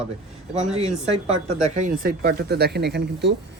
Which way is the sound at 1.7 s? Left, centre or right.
Right.